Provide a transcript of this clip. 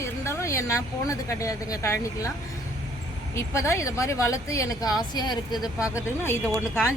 இருந்தாலும் நான் போனது கிடையாதுங்க கழனிக்கெலாம். இப்போ தான் இதை மாதிரி வளர்த்து எனக்கு ஆசையாக இருக்குது பார்க்கறதுக்குன்னு. இதை ஒன்று.